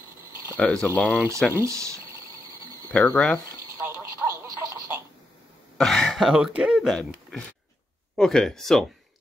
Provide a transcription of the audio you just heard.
That is a long sentence. Paragraph. Okay, then. Okay, so.